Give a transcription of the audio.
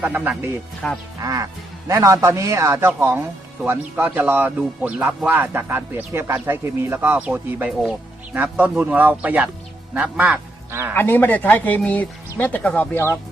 ก็น้ำหนักดี ครับ แน่นอนตอนนี้เจ้าของสวนก็จะรอดูผลลัพธ์ว่าจากการเปรียบเทียบการใช้เคมีแล้วก็ 4G Bio นะครับต้นทุนของเราประหยัดนะครับมาก อันนี้ไม่ได้ใช้เคมีแม้แต่กระสอบเดียวครับ